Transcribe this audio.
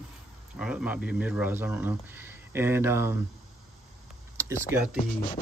Or that might be a mid-rise, I don't know. And it's got the